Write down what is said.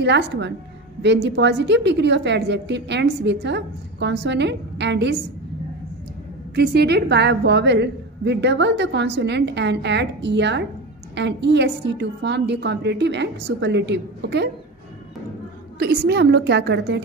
Last one, when the positive degree of adjective ends with a consonant and is preceded by a vowel, we double the consonant and add er and est to form the comparative and superlative. Okay, तो इसमें हम लोग क्या करते हैं?